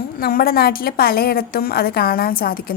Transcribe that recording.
നമ്മുടെ നാട്ടിൽ പലയിടത്തും അത് കാണാൻ സാധിക്കും.